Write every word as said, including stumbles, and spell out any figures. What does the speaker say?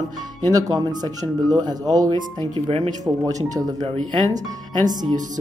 In the comment section below. As always, thank you very much for watching till the very end, and see you soon.